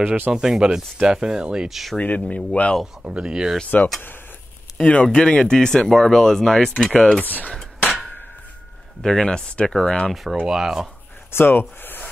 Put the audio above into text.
Or something, but it's definitely treated me well over the years. So, you know, getting a decent barbell is nice because they're gonna stick around for a while. So